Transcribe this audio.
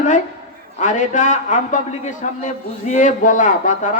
নাই। আর এটা আম পাবলিকের সামনে বুঝিয়ে বলা বা তারা।